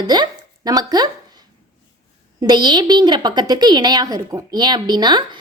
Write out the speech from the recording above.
நமக்கு இந்த ஏபிங்கிற பக்கத்துக்கு இணையாக இருக்கும். ஏன் அப்படின்னா